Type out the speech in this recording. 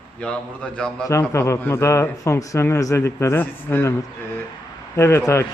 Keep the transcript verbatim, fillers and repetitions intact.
Yağmurda camlar Cam kapatma, daha özelliği. fonksiyonel özelliklere Sisle, önemli. e, çok Evet Akif.